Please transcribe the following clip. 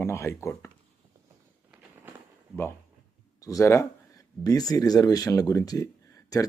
High court. బా చూసారా, BC రిజర్వేషన్ల గురించి చర్చ.